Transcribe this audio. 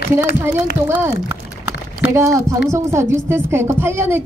지난 4년 동안 제가 방송사 뉴스데스크 앵커 8년.